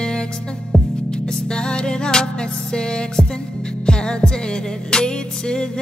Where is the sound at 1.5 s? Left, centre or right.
Left.